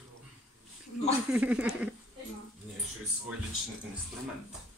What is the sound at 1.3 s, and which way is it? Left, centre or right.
Speech, centre.